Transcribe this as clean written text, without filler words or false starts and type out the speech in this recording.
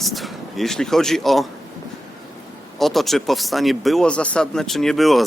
Jeśli chodzi o to, czy powstanie było zasadne, czy nie było.